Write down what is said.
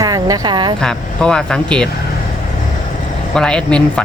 างนะคะ ครับ เพราะว่าสังเกต เวลาแอดมินฝัน